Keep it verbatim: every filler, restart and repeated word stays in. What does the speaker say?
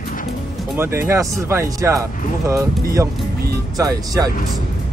我们等一下示范一下如何利用雨衣在下雨时。